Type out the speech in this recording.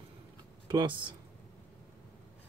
Plus.